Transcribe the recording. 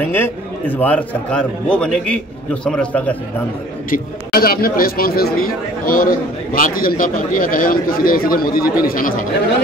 इस बार सरकार वो बनेगी जो समरसता का सिद्धांत है। ठीक। आज आपने प्रेस कॉन्फ्रेंस ली और भारतीय जनता पार्टी या कहे हम तो सीधे सीधे मोदी जी पे निशाना साधा।